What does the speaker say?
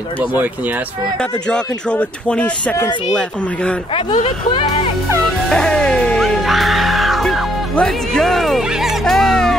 What more can you ask for? Got the draw control with 20 seconds left. Oh my God. All right, move it quick! Hey! Let's go! Hey!